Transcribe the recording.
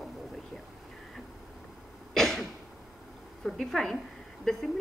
Over here. So define the similar.